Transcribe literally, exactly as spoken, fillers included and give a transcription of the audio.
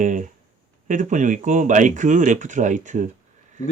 헤드폰 여기 있고 마이크 left right.